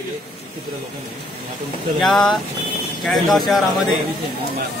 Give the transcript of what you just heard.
या चाळीसगाव शहरामध्ये.